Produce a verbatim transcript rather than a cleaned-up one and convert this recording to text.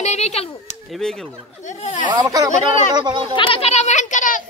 এবেই খেলবো, এবেই খেলবো। আবার কারা কারা কারা কারা কারা ম্যান কারা।